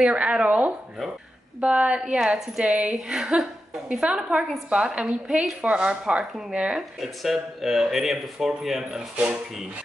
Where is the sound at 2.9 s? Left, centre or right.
Centre.